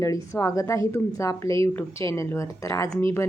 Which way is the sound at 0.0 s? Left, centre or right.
Left.